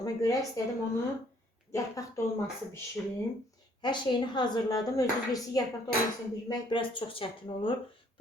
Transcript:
Ona görə istədim onu yarpaq dolması bişirim. Hər şeyini hazırladım. Özünüz bilirsiniz, yarpaq dolmasını bişirmək biraz çox çətin olur.